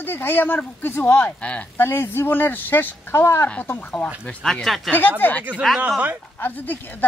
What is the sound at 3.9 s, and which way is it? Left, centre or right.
Speech, centre.